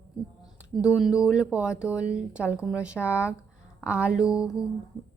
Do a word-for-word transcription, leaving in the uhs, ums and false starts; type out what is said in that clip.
দুন্দুল, পটল, চাল কুমড়ো শাক, আলু।